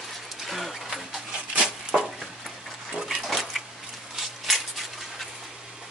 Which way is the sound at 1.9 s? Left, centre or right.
Centre.